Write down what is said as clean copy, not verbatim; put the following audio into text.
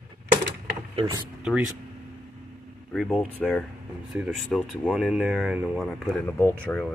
There's three bolts there. You can see there's still one in there, and the one I put in the bolt trailer.